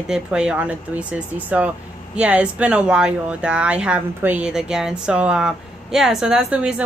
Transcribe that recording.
Did play it on the 360. So yeah, it's been a while that I haven't played it again. So yeah, so that's the reason.